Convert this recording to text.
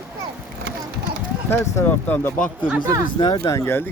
Ters taraftan da baktığımızda biz nereden geldik?